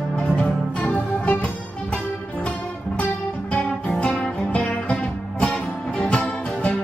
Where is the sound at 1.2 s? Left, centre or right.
Left.